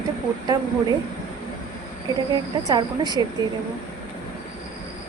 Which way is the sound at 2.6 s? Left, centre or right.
Centre.